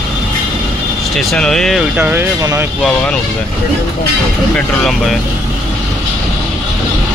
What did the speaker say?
Station হয়ে ওইটা হয়ে মনে হয় কুয়াবাগান উঠবে, পেট্রোল পাম্প হয়ে।